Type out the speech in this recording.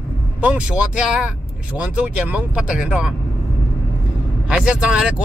Hmoob Suav thiab Suav ntxub ces Hmoob pob tawm nrog. Hais xiab txoov hais kuv.